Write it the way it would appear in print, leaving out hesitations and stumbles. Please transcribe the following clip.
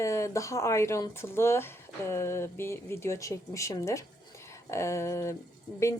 Daha ayrıntılı bir video çekmişimdir. Beni